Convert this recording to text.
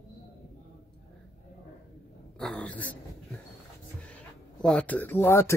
Oh, just lot to